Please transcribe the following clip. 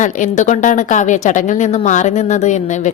എന്തുകൊണ്ടാണ് കാവ്യ ചടങ്ങിൽ നിന്ന് മാറി നിന്നത് എന്ന്